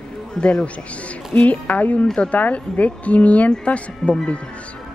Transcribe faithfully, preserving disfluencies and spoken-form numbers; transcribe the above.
De luces. Y hay un total de quinientas bombillas.